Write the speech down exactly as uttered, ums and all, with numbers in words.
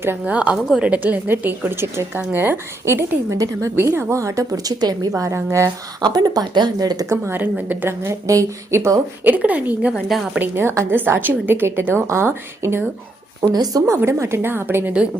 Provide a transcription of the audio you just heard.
அவங்க ஒரு இடத்துல இருந்து டீ குடிச்சிட்டு இருக்காங்க. இதே டைம் வந்து நம்ம வீராவும் ஆட்டோ பிடிச்சி கிளம்பி வராங்க. அப்படின்னு பார்த்து அந்த இடத்துக்கு மாறன் வந்துடுறாங்க. டேய், இப்போ எதுக்குடா நீங்க வந்தா அப்படின்னு அந்த சாட்சி வந்து கேட்டதும், ஆ இன்னும் உன்னை சும்மா விட மாட்டேன்டா அப்படின்னதும்.